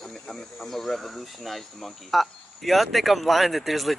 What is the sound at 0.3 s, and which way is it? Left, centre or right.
Speech, centre.